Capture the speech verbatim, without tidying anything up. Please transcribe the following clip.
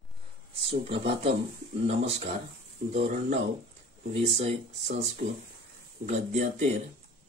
સુપ્રભાતમ, નમસ્કાર. ધોરણ નવ, વિષય સંસ્કૃત, ગદ્ય તેર.